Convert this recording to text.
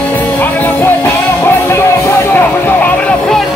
Abre la puerta, abre la puerta, abre la puerta, abre la puerta.